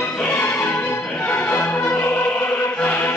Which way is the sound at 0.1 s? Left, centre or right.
Left.